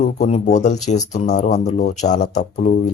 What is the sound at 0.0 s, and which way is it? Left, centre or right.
Speech, left.